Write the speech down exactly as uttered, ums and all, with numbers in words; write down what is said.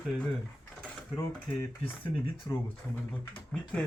때는 이렇게 비스듬히 밑으로부터 먼저 밑에.